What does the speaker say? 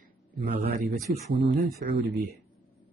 المغاربة الفنون مفعول به.